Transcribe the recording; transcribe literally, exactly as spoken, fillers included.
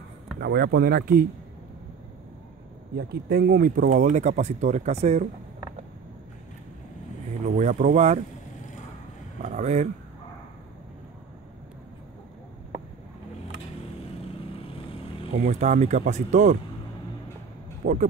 La voy a poner aquí. Y aquí tengo mi probador de capacitores casero. Eh, lo voy a probar para ver cómo está mi capacitor. Porque